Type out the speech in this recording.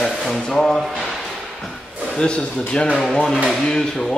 That comes off. This is the general one you would use for